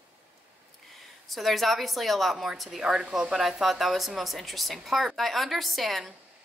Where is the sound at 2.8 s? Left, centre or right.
Centre.